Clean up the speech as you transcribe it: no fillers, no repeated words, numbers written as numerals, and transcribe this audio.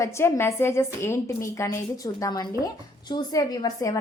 వచ్చే మెసేజెస్ ఏంటి మీకు అనేది చూద్దామండి. చూసే వ్యూవర్స్.